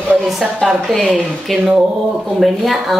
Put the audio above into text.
Esa parte que no convenía.